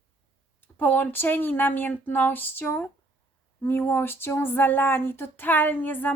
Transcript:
Połączeni namiętnością, miłością, zalani, totalnie.